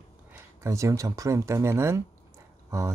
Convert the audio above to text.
그럼 지금처럼 프로그램 뜨면은